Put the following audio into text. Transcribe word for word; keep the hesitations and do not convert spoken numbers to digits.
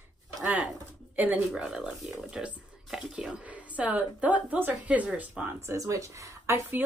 Uh, and then he wrote, I love you, which was kind of cute. So th- those are his responses, which I feel